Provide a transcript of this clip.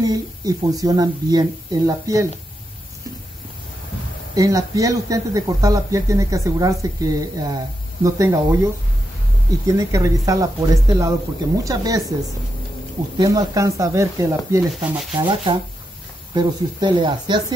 Y funcionan bien en la piel. En la piel, usted antes de cortar la piel tiene que asegurarse que no tenga hoyos y tiene que revisarla por este lado, porque muchas veces usted no alcanza a ver que la piel está marcada acá, pero si usted le hace así,